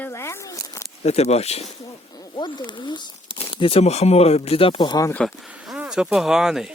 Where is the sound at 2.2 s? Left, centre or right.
Left.